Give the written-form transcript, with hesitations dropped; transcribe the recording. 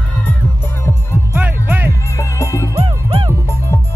Hey, hey.